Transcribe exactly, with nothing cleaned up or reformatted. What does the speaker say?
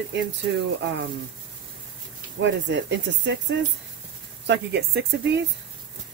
Into, um, what is it? Into sixes. So I could get six of these.